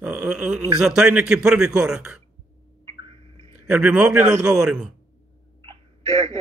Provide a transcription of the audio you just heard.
Za taj neki prvi korak. Jel bi mogli da odgovorimo?